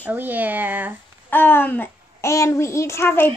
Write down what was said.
Oh yeah. And we each have a